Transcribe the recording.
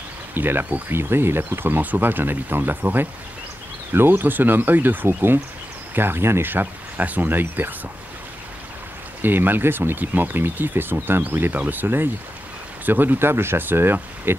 Il a la peau cuivrée et l'accoutrement sauvage d'un habitant de la forêt. L'autre se nomme Œil de Faucon, car rien n'échappe à son œil perçant. Et malgré son équipement primitif et son teint brûlé par le soleil, ce redoutable chasseur est